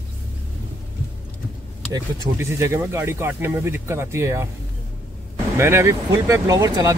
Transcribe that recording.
एक तो छोटी सी जगह में गाड़ी काटने में भी दिक्कत आती है यार। मैंने अभी फुल पे ब्लोवर चला।